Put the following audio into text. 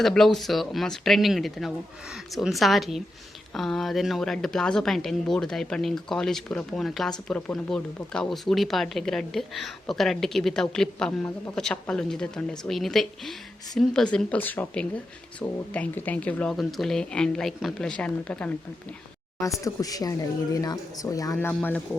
Blouse ಮಸ್ತ್ trending ಹಿಡಿತು ನಾವು. So ಒಂದು ಸಾರಿ ಅದನ್ನು ನಾವು ರಡ್ಡ್ ಪ್ಲಾಜೋ ಪ್ಯಾಂಟ್ ಹೆಂಗೆ ಬೋರ್ಡು ದಾಯಿ ಪಂಡ ಎಂಕ್ ಕಾಲೇಜ್ ಪೂರ ಪೋನ, ಕ್ಲಾಸ್ ಪೂರ ಪೋನ ಬೋರ್ಡು. ಬೊಕ್ಕ ಅವು ಸೂಡಿ ಪಾಡ್ರೆಗ್ ರಡ್ಡ್, ಬೊಕ್ಕ ರಡ್ಡ್ ಕೆಬಿತ ಅವು ಕ್ಲಿಪ್ ಅಮ್ಮಗ, ಬೊಕ್ಕ ಚಪ್ಪಲ್ ಒಂಜಿ ದೆತ್ತೊಂಡೆ. So ಇನ್ನಿತೆ simple simple shopping. So thank you, thank you. Vlog ಅಂತೂಲೆ and like ಮಲ್ಪಲೆ, share ಮಲ್ಪಲೆ, comment ಮಲ್ಪಲೆ. ಮಸ್ತ್ ಖುಷಿ ಆಂಡ ಈ ದಿನ. ಸೊ ಯಾನ್ ಅಮ್ಮಲ.